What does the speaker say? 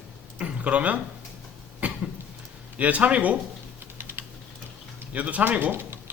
그러면 얘 참이고 얘도 참이고.